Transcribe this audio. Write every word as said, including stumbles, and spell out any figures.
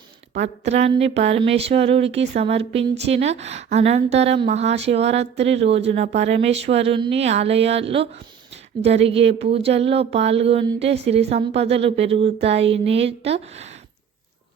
పత్రాన్ని పరమేశ్వరుడికి సమర్పించిన అనంతరం మహాశివరాత్రి రోజున పరమేశ్వరుని ఆలయాల్లో జరిగే పూజల్లో పాల్గొంటే సిరి సంపదలు పెరుగుతాయి. నేట.